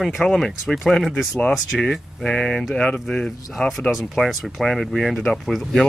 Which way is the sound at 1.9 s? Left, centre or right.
Centre.